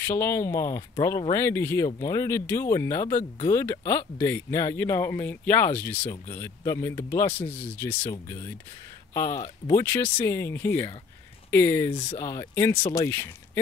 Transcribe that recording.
Shalom, Brother Randy here. Wanted to do another good update. Now, you know, I mean, y'all is just so good. I mean, the blessings is just so good. What you're seeing here is insulation.